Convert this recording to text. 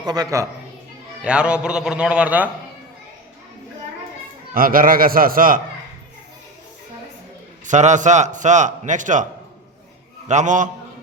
ನೋಡ್ಕೋಬೇಕು. ಯಾರೋ ಒಬ್ರದೊಬ್ರು ನೋಡಬಾರ್ದ. ಹಾಂ, ಗರಗಸ ಸ, ಸರಸ ಸ. ನೆಕ್ಸ್ಟ್ ರಾಮು.